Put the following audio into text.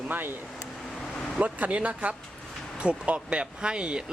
ไม่ รถคันนี้นะครับ ถูกออกแบบให้